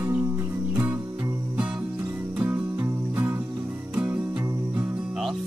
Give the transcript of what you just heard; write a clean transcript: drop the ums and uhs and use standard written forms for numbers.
Off.